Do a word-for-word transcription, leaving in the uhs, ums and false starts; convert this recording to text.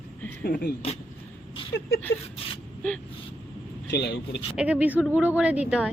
চলে আয় উপরে। একে বিস্কুট গুঁড়ো করে দিতে হয়।